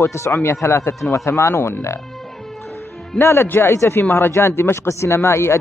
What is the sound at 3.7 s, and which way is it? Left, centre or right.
Speech, left.